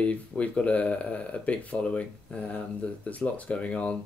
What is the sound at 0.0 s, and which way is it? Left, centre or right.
Speech, left.